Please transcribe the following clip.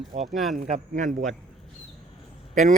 ออกงานครับงานบวช เป็น